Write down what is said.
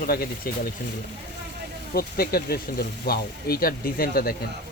টাকা দিচ্ছি এই কালেকশনগুলো। প্রত্যেকটা ড্রেস সুন্দর। ওয়াও, এইটার ডিজাইনটা দেখেন।